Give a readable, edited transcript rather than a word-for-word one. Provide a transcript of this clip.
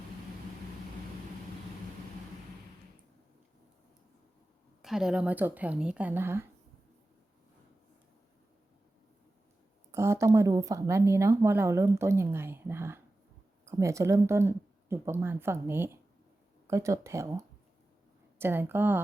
ค่ะเดี๋ยวเรามาจบแถวนี้กันนะคะ ก็ต้องมาดูฝั่งด้านนี้เนาะว่าเราเริ่มต้นยังไงนะคะ ของเหมียวจะเริ่มต้นอยู่ประมาณฝั่งนี้ ก็จบแถว จากนั้นก็